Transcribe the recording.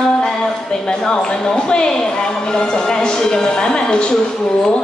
来北门哦，我们农会来黄明龙总干事给我们满满的祝福。